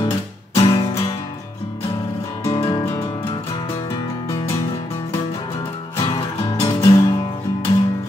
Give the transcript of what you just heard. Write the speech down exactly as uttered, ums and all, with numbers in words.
(no speech)